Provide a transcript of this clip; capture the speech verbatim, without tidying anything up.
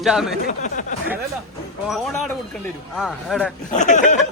അതല്ല, ഫോണാട് കൊടുക്കേണ്ടി വരും. ആ, എവിടെ?